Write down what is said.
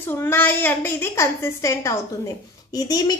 ఉన్నాయి అంటే ఇది కన్సిస్టెంట్ అవుతుంది. ఇది మీకు.